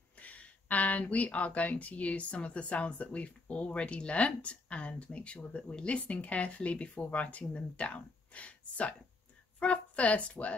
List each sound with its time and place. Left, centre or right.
0.2 s a woman's voice: left